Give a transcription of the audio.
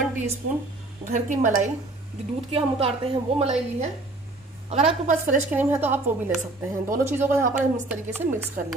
1 teaspoon घर की मलाई, जो दूध की हम उतारते हैं वो मलाई ली है। अगर आपके पास फ्रेश क्रीम है तो आप वो भी ले सकते हैं। दोनों चीज़ों को यहाँ पर हम इस तरीके से मिक्स कर लेंगे।